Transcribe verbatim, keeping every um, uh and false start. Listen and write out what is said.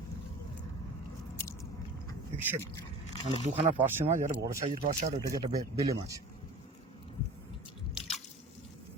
দেখছেন, মানে দুখানা পার্শে মাছ, একটা বড় সাইজের পার্শে আর ওইটা যেটা বেলে মাছ।